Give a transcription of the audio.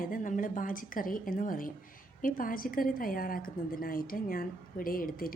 അതായത് നമ്മൾ ബാജിക്കറി എന്ന് പറയും. ഈ ബാജിക്കറി തയ്യാറാക്കുന്നതിനായിട്ട് ഞാൻ ഇവിടെ.